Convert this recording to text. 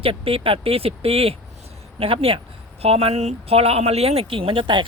7 ปี 8 ปี 10 ปี นะครับเนี่ยพอเราเอามาเลี้ยงเนี่ยกิ่งมันจะแตก